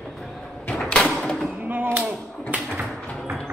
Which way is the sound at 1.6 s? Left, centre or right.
Right.